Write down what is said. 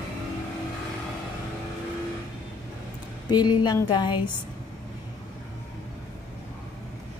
Pili lang guys.